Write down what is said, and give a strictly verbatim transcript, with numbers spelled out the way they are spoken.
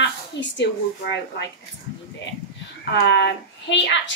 He still will grow like a tiny bit. Um, he actually